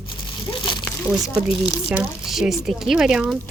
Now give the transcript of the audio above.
Ось, подивіться, ще ось такий варіант.